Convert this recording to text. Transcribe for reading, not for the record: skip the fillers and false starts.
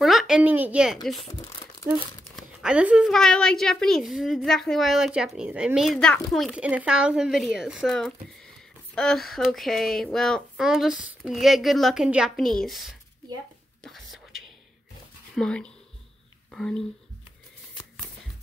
We're not ending it yet. This is why I like Japanese. This is exactly why I like Japanese. I made that point in 1,000 videos, so... Ugh, okay. Well, I'll just get good luck in Japanese. Yep. Marnie. Ani.